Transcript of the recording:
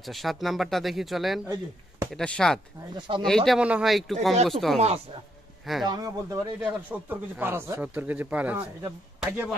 আচ্ছা, 7 নাম্বারটা দেখি চলেন। এই যে। এটা 7। হ্যাঁ, এটা 7 নাম্বার। এইটা মনে হয় একটু কম গোস্ত হবে। আছে। হ্যাঁ, আমিও বলতে পারি এটা এখন 70 কেজি পার আছে। 70 কেজি পার আছে। এটা আগে।